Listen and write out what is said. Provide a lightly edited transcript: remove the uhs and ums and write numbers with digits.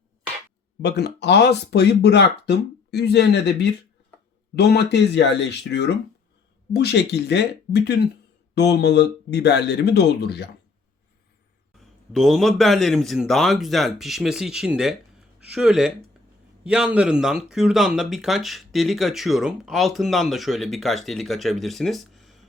Bakın ağız payı bıraktım. Üzerine de bir domates yerleştiriyorum. Bu şekilde bütün dolmalı biberlerimi dolduracağım. Dolma biberlerimizin daha güzel pişmesi için de şöyle yanlarından kürdanla birkaç delik açıyorum. Altından da şöyle birkaç delik açabilirsiniz.